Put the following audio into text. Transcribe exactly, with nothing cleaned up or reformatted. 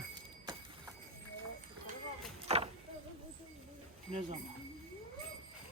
Ne zaman?